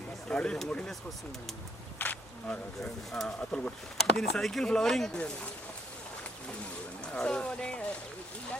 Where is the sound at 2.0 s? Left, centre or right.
Centre.